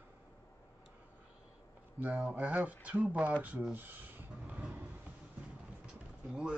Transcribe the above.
Now, I have two boxes.